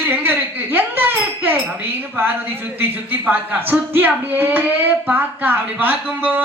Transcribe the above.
எங்க இருக்கு? எங்க இருக்கு அப்படின்னு பார்வதி சுத்தி சுத்தி பார்க்கா. சுத்தி அப்படியே பாக்கா. அப்படி பார்க்கும்போது.